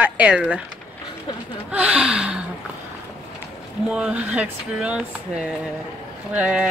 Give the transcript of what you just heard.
Elle. Mon expérience est très.